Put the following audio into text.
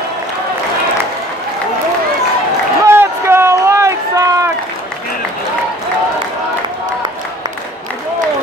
Let's go, White Sox!